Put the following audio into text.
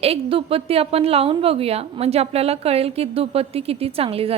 एक धूपबत्ती आपण लावून बघूया, म्हणजे आपल्याला कळेल की धूपबत्ती किती चांगली झाली.